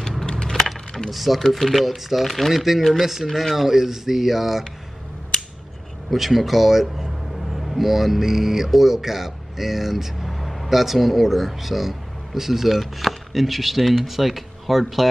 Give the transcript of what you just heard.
I'm a sucker for billet stuff. The only thing we're missing now is the whatchamacallit, one, the oil cap, and that's on order. So this is a interesting, it's like hard plastic.